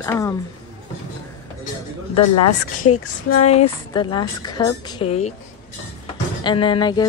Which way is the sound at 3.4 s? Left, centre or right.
Centre.